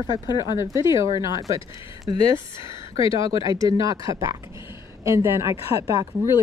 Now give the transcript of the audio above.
If I put it on the video or not, but this gray dogwood I did not cut back. And then I cut back really